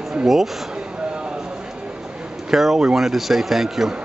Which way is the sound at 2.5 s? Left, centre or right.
Centre.